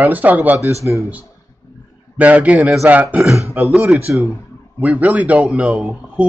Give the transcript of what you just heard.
All right, let's talk about this news. Now, again, as I alluded to, we really don't know who